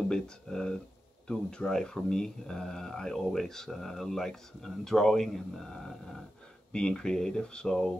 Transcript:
Bit too dry for me. I always liked drawing and being creative, so.